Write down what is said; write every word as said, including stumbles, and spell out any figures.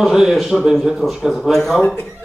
Może jeszcze będzie troszkę zwlekał.